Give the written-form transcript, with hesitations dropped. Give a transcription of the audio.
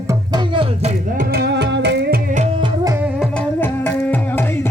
நீங்கள் சிதறாதே வேடர்களே.